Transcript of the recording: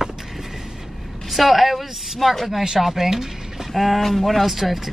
So I was smart with my shopping. What else do I have to